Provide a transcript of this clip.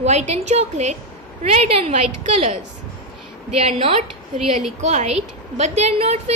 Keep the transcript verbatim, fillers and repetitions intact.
White and chocolate, red and white colors. They are not really quiet, but they are not.